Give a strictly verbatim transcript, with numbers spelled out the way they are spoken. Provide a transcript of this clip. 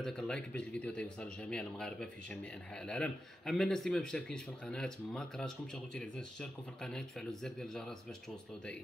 هذاك ال like باش الفيديو يوصل لجميع المغاربة في جميع أنحاء العالم. اما الناس اللي ما مشاركينش في القناة، ما كرهتكمش اخوتي العزاز تشاركوا في القناة، تفعلوا الزر ديال الجرس باش توصلوا دائما.